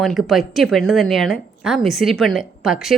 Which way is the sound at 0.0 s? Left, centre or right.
Centre.